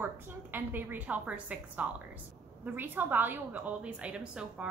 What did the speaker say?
Pink, and they retail for $6. The retail value of all of these items so far